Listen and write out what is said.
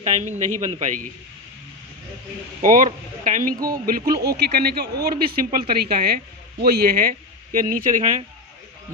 Timing नहीं बन पाएगी। और टाइमिंग को बिल्कुल ओके करने का और भी सिंपल तरीका है, वो ये है कि नीचे दिखाएं।